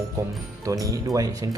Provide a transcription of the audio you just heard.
งกลมตัวนี้ด้วยเช่น